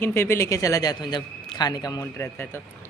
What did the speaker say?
लेकिन फिर भी लेके चला जाता हूँ जब खाने का मूड रहता है तो।